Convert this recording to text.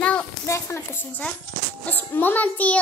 Wel, blijf van de kussens, hè. Dus momenteel.